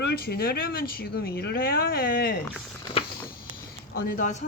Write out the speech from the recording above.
지내려면 지금 일을 해야 해. 아니, 나.